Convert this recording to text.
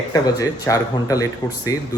1টা বাজে, 4 ঘন্টা লেট করছি।